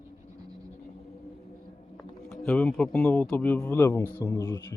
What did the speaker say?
Ja bym proponował tobie w lewą stronę rzucić.